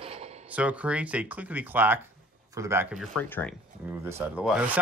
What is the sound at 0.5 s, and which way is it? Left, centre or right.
Speech, centre.